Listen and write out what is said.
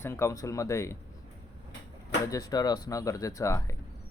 काउन्सिलमध्ये register असणं गरजेचं आहे.